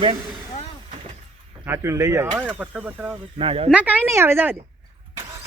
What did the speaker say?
બેન, સાચવીને લઈ જાય. ના જાવ. ના, કાંઈ નહીં આવે, જવા દે.